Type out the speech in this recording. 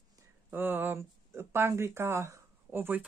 Panglica o voi